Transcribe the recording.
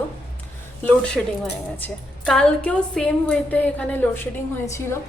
Load shedding হয়ে গেছে। কালকেও সেম ওয়েতে এখানে লোডশেডিং হয়েছিল।